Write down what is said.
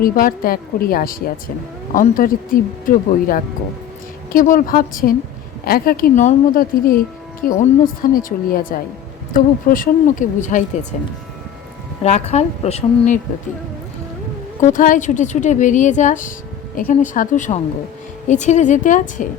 পরিবার ত্যাগ করিয়া আসিয়াছেন। অন্তরে তীব্র বৈরাগ্য। কেবল ভাবছেন একাকী নর্মদা তীরে কি অন্য স্থানে চলিয়া যায়। তবু প্রসন্নকে বুঝাইতেছেন। রাখাল প্রসন্নের প্রতি, কোথায় ছুটে ছুটে বেরিয়ে যাস? এখানে সাধু সঙ্গ, এ ছেড়ে যেতে আছে?